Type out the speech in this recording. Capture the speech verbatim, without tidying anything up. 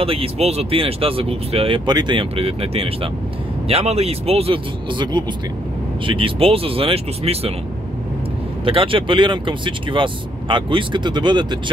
Да ги използва тия неща за глупости. А парите имам предвид, не тия неща. Няма да ги използва за глупости. Ще ги използва за нещо смислено. Така че апелирам към всички вас. Ако искате да бъдете